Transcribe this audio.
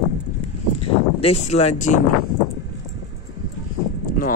Desse ladinho.